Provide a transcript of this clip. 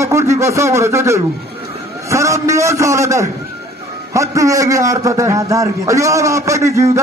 कुर्सी को सो बड़ो जो शर्म नहीं हो साले ते हत्ती वेगी हार ते। अयो बापा जी।